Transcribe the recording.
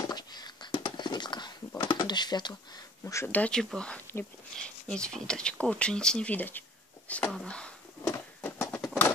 Chwilkę, bo do światła muszę dać, bo nic widać. Kurczę, nic nie widać. Słabo.